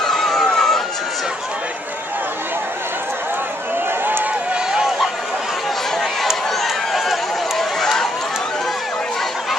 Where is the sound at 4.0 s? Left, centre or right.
Right.